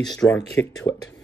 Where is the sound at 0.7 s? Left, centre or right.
Centre.